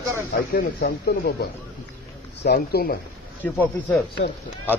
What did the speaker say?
ऐका ना, सांगतो ना बाबा, सांगतो ना. Chief officer.